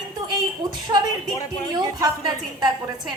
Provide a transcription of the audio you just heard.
কিন্তু এই উৎসবের দিকটি নিয়েও ভাবনা চিন্তা করেছেন।